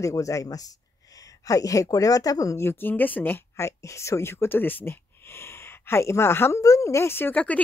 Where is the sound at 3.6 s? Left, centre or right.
Left.